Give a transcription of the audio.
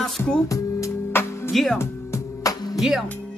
School. Yeah.